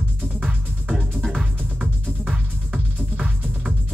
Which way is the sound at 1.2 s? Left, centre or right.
Centre.